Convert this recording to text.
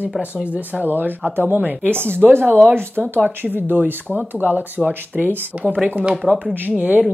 Impressões desse relógio até o momento. Esses dois relógios, tanto o Active 2 quanto o Galaxy Watch 3, eu comprei com o meu próprio dinheiro.